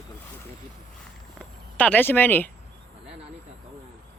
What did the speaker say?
ตัดได้ใช่ไหมนี่ ตัดแล้วนะนี่ตัดสองงาน